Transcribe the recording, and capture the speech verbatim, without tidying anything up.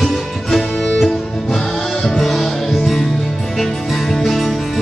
My prize here.